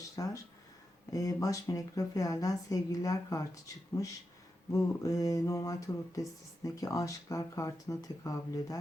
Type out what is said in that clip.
Arkadaşlar, Baş Melek Rafael'den sevgililer kartı çıkmış. Bu normal tarot destesindeki aşıklar kartına tekabül eder.